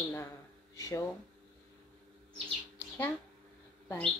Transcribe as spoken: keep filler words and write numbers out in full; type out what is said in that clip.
Na show, yeah, but.